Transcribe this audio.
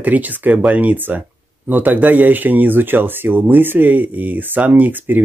Психиатрическая больница. Но тогда я еще не изучал силу мысли и сам не экспериментировал.